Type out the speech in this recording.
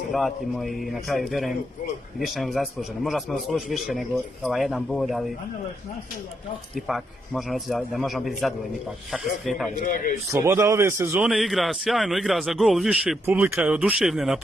Vratimo i na kraju vjerujem više nego zasluženo. Možda smo zaslužili više nego ovaj jedan bod, ali ipak možemo reći da možemo biti zadovoljni ipak kako se kretao rezultat. Sloboda ove sezone igra sjajno, igra za gol više, publika je oduševljena.